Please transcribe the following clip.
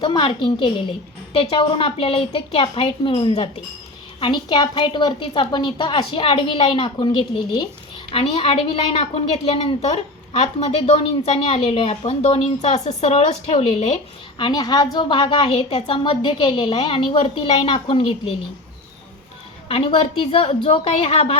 Marking केलेलं आहे. त्याच्यावरून आपल्याला इथे कॅप हाईट मिळून जाते आणि कॅप हाईटवरतीच आपण इथं अशी आडवी लाईन आखून घेतलेली आहे. आणि आडवी लाईन आखून घेतल्यानंतर आतमध्ये 2 इंचाने आलेलो आहे आपण. 2 इंच असं सरळच ठेवलेलं आहे आणि हा जो भाग आहे त्याचा मध्य केलेला आहे आणि वरती लाईन आखून घेतलेली आणि वरती जो काही हा भाग.